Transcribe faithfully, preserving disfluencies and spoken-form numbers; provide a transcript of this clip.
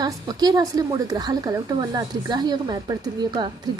ఒకే రాశిలో మూడు గ్రహాలు కలవటం వల్ల త్రిగ్రహ యోగం ఏర్పడుతుంది. ఈ యొక్క త్రి